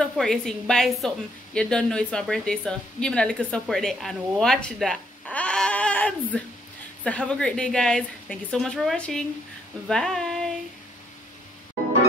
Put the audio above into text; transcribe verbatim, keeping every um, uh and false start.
Support your thing, buy something. You don't know it's my birthday, so give me that little support there and watch the ads. So have a great day, guys. Thank you so much for watching. Bye.